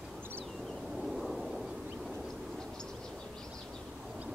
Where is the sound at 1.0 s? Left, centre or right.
Centre.